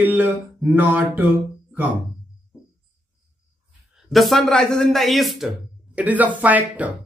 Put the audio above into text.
Will not come. The sun rises in the east. It is a fact.